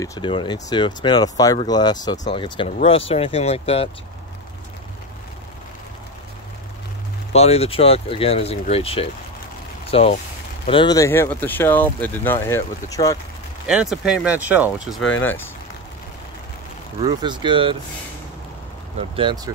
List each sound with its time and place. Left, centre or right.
0.0 s speech: centre
7.3 s speech: left
13.7 s speech: centre
15.1 s speech: centre
17.0 s speech: centre
18.9 s speech: right